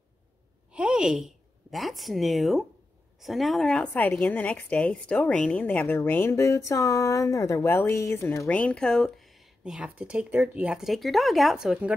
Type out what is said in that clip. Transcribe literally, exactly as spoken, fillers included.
Hey, that's new. So now they're outside again the next day, still raining. They have their rain boots on, or their wellies and their raincoat. They have to take their, you have to take your dog out so it can go